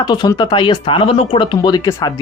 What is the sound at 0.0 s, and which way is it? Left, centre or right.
Speech, centre.